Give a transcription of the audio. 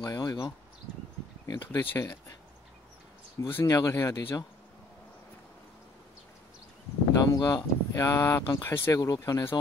가요 이거? 이게 도대체 무슨 약을 해야 되죠? 나무가 약간 갈색으로 변해서.